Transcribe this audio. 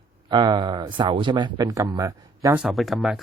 เสาร์ใช่ไหมเป็นกัมมะ ดาวเสาร์เป็นกัมมะ